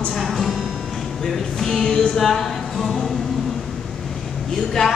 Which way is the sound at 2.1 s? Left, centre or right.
Centre.